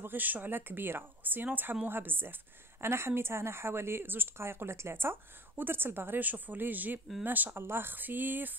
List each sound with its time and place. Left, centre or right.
0.0 s a woman's voice: right